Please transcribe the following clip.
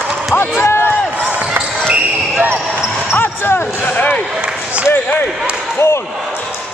Otters! Otters! Hey, say, hey, Vaughan.